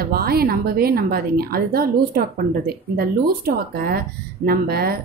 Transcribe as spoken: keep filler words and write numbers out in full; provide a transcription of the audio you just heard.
வாயை நம்பவே நம்பாதீங்க. அதுதான் லூஸ் டாக் பண்ணுறது. இந்த லூஸ் டாக்கை நம்ம.